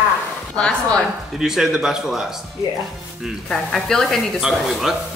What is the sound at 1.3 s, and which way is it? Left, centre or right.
Speech, centre.